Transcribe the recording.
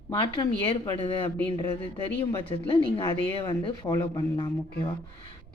மாற்றம் ஏற்படுது அப்படின்றது தெரியும் பட்சத்தில் நீங்கள் அதையே வந்து ஃபாலோ பண்ணலாம், ஓகேவா?